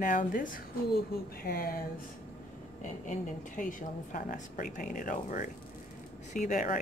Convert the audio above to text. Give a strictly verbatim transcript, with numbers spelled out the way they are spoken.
Now this hula hoop has an indentation. Let me find I spray painted over it. See that right?